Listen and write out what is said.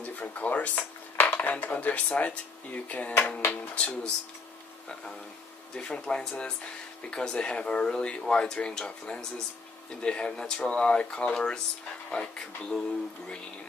Different colors, and on their site you can choose different lenses because they have a really wide range of lenses. And they have natural eye colors like blue, green.